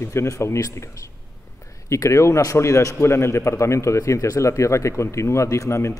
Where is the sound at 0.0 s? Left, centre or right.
Left.